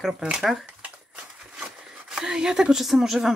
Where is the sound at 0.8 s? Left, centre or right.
Centre.